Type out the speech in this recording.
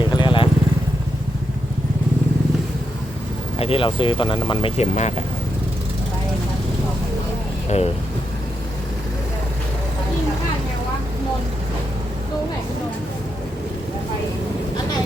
เขาเรียกอะไร ไอ้ที่เราซื้อตอนนั้นมันไม่เค็มมากอ่ะ เออ ยิงผ่านไงวะนนท์ ดูไหนนนท์ อันไหน